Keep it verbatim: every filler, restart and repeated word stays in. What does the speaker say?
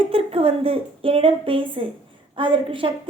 இடத்திற்கு வந்து என்னிடம் பேசு. அதற்கு சக்தி.